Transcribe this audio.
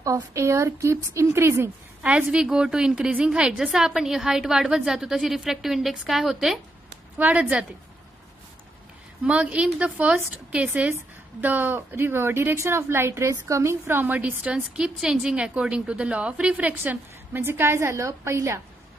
Of air keeps increasing as we go to increasing height. जसं आपण height वाढवत जातो, तशी रिफ्रॅक्टिव्ह इंडेक्स काय होते? वाढत जाते. मग in the first cases, the direction of light rays coming from a distance keep changing according to the law of refraction. म्हणजे काय झालं? पहिल्या